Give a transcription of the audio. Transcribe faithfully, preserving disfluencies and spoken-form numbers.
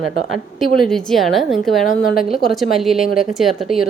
കേട്ടോ. അടിപൊളി രുചിയാണ്. നിങ്ങൾക്ക് വേണമെന്നുണ്ടെങ്കിൽ കുറച്ച് മല്ലിയിലയും കൂടെയൊക്കെ ചേർത്തിട്ട് ഈ ഒരു